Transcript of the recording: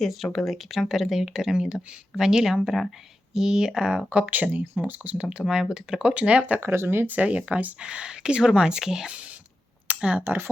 Зробили, які прям передають піраміду. Ваніль, амбра і копчений мускус. Тобто має бути прикопчений. Я так розумію, це якийсь гурманський парфум.